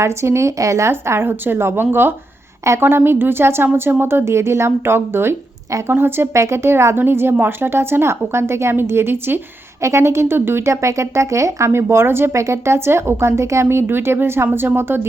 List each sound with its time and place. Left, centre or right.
0.0 s speech: right
0.9 s a woman's voice: right
6.3 s a woman's voice: right
9.8 s a woman's voice: right